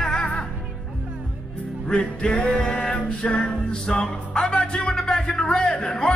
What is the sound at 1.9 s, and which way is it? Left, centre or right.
Music, centre.